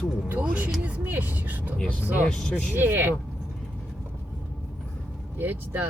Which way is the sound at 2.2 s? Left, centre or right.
Centre.